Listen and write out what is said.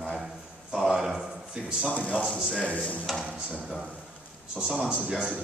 I thought I'd think of something else to say sometimes, and so someone suggested.